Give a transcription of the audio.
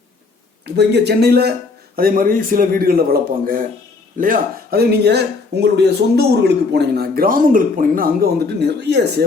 இப்போ இங்கே சென்னையில் அதே மாதிரி சில வீடுகளில் வளர்ப்பாங்க இல்லையா? அதே நீங்கள் உங்களுடைய சொந்த ஊர்களுக்கு போனீங்கன்னா, கிராமங்களுக்கு போனீங்கன்னா அங்கே வந்துட்டு நிறைய.